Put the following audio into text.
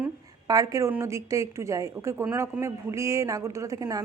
পার্কের অন্য দিকটা একটু যায়। ওকে কোনো রকমে ভুলিয়ে নাগরদোলা থেকে নামিয়ে।